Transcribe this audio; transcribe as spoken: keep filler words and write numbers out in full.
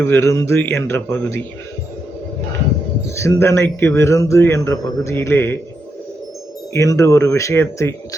விருந்து என்ற பகுதி. சிந்தனைக்கு விருந்து என்ற பகுதியிலே இன்று ஒரு விஷயத்தை.